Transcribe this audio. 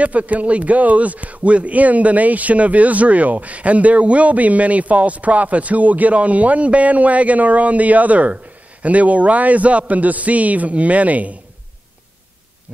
Significantly goes within the nation of Israel. And there will be many false prophets who will get on one bandwagon or on the other, and they will rise up and deceive many.